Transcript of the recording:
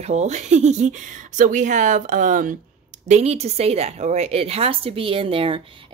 Hole. So we have, they need to say that, all right? It has to be in there.